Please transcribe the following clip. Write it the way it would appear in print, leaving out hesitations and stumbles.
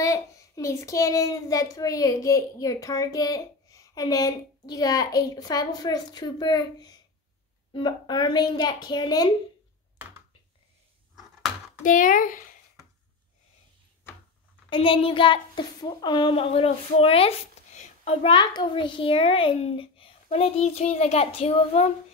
And these cannons, that's where you get your target. And then you got a 501st Trooper arming that cannon there. And then you got the a little forest, a rock over here, and one of these trees, I got two of them.